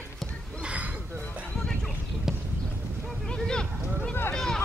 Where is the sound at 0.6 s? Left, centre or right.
Centre.